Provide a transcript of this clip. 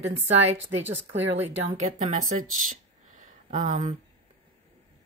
In sight. They just clearly don't get the message.